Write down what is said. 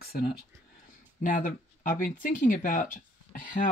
In it. Now, I've been thinking about how